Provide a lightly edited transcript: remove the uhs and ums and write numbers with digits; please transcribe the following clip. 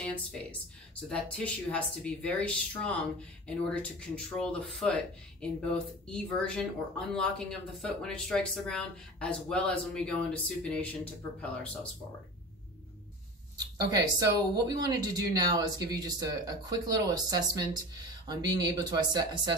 Stance phase. So that tissue has to be very strong in order to control the foot in both eversion or unlocking of the foot when it strikes the ground, as well as when we go into supination to propel ourselves forward. Okay, so what we wanted to do now is give you just a quick little assessment on being able to assess